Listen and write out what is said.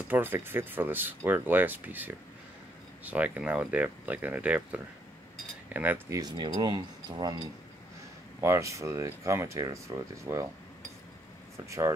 Perfect fit for the square glass piece here. So I can now adapt like an adapter. And that gives me room to run wires for the commutator through it as well, for charge.